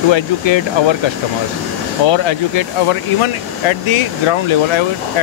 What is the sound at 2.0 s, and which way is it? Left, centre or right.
Speech, left.